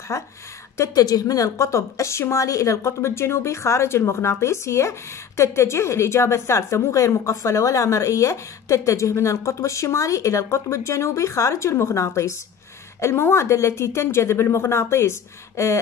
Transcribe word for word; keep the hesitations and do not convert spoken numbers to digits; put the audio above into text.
تتجه من القطب الشمالي إلى القطب الجنوبي خارج المغناطيس، هي تتجه، الإجابة الثالثة مو غير مقفلة ولا مرئية، تتجه من القطب الشمالي إلى القطب الجنوبي خارج المغناطيس. المواد التي تنجذب المغناطيس.